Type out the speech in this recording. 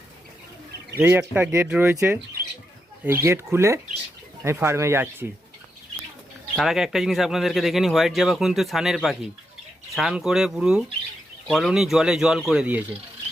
এই একটা গেট রয়েছে, এই গেট খুলে আমি ফার্মে যাচ্ছি। তার আগে একটা জিনিস আপনাদেরকে দেখে নিই, হোয়াইট জাভা কিন্তু সানের পাখি, স্নান করে পুরো কলোনি জলে জল করে দিয়েছে।